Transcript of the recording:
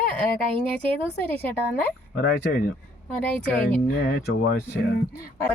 കഴിഞ്ഞ ആഴ്ച ഏത് ദിവസം ചേട്ടാ വന്നേ? ഒരാഴ്ച കഴിഞ്ഞു. ഒരാഴ്ച കഴിഞ്ഞു. കഴിഞ്ഞ ചൊവ്വാഴ്ച.